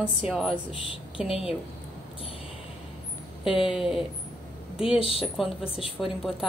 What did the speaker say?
Ansiosos, que nem eu. Deixa quando vocês forem botar.